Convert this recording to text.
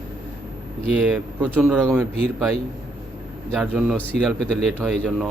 গিয়ে প্রচণ্ড রকমের ভিড় পাই, যার জন্য সিরিয়াল পেতে লেট হয়। এই জন্য।